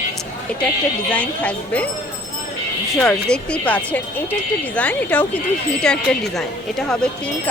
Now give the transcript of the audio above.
এটা একটা ডিজাইন থাকবে, ভিউয়ার্স দেখতেই পাচ্ছেন। এটা একটা ডিজাইন, এটাও কিন্তু হিট একটা ডিজাইন। এটা হবে পিঙ্ক।